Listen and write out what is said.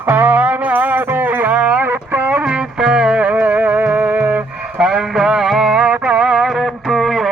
அனாதையாய் தவித்த அந்த ஆகாரம்.